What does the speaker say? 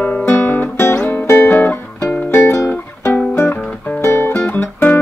(no speech)